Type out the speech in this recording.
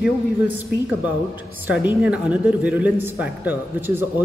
Here we will speak about studying another virulence factor which is